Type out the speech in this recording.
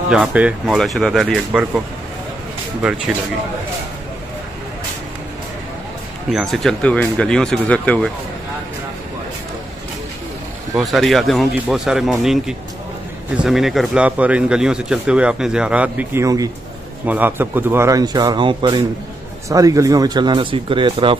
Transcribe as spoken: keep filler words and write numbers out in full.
जहाँ पे मौला शहज़ादा अली अकबर को बर्छी लगी। यहाँ से चलते हुए, इन गलियों से गुजरते हुए बहुत सारी यादें होंगी बहुत सारे मोमिनीन की। इस ज़मीन करबला पर इन गलियों से चलते हुए आपने ज़ियारात भी की होंगी। मौला आप सबको दोबारा इन शाहराहों पर, इन सारी गलियों में चलना नसीब करे, अतराफ़।